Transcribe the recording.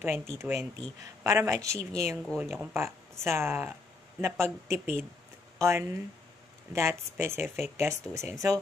2020 para ma-achieve niya yung goal niya kung sa napagtipid on that specific gastusin. So,